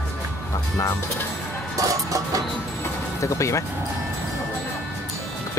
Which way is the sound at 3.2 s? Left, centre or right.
Left.